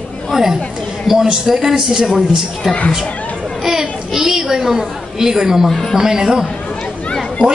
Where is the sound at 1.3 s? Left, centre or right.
Centre.